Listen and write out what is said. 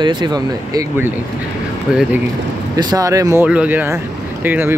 ये सिर्फ हमने एक बिल्डिंग, और ये देखिए ये सारे मॉल वगैरह हैं, लेकिन अभी।